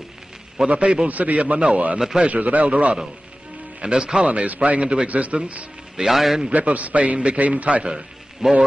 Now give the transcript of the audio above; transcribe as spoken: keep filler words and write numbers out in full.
for the fabled city of Manoa and the treasures of El Dorado. And as colonies sprang into existence, the iron grip of Spain became tighter, more.